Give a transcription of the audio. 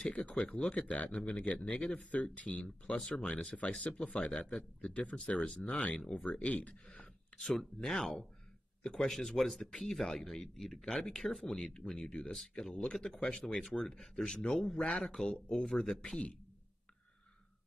Take a quick look at that, and I'm going to get negative 13 plus or minus. If I simplify that, the difference there is 9 over 8. So now the question is, what is the p-value? Now, you've got to be careful when you do this. You've got to look at the question the way it's worded. There's no radical over the p.